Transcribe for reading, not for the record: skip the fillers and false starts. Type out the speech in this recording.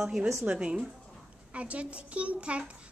He was living. A Jet King cat.